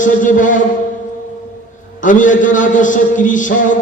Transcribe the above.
যুবক, আমি একজন আদর্শ কৃষক।